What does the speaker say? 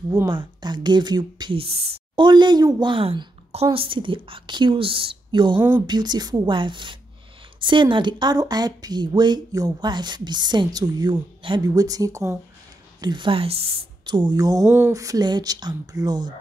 Woman that gave you peace. Only you one come still dey accuse your own beautiful wife. Say na the RIP wey your wife be sent to you, na be wetin come reverse to your own flesh and blood.